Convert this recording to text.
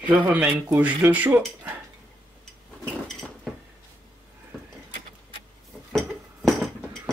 Je remets une couche de chaux.